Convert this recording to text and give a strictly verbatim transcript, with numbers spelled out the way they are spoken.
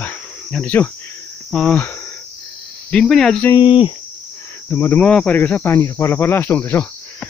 जाँदैछु। दिन पनि आज चाहिँ धुम्म धुम्म परेको छ, पानीहरू पर्ला पर्ला जस्तो हुँदैछ।